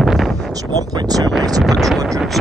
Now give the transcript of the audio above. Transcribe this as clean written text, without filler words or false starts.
It's a 1.2 litre petrol engine. It's